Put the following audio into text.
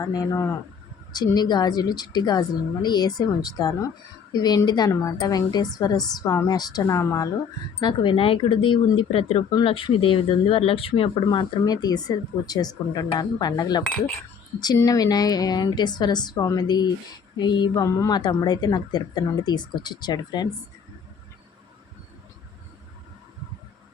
నేను చిన్ని గాజులు, చిట్టి గాజులు అనమాట వేసి ఉంచుతాను. ఇవి వెండిది అనమాట. వెంకటేశ్వర స్వామి అష్టనామాలు. నాకు వినాయకుడిది ఉంది ప్రతిరూపం, లక్ష్మీదేవిది ఉంది. వరలక్ష్మి అప్పుడు మాత్రమే తీసి పూజ చేసుకుంటున్నాను పండగలప్పుడు. చిన్న వెంకటేశ్వర స్వామిది ఈ బొమ్మ మా తమ్ముడైతే నాకు తిరుపతి నుండి తీసుకొచ్చి ఇచ్చాడు ఫ్రెండ్స్.